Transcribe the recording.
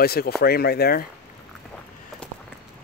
Bicycle frame right there.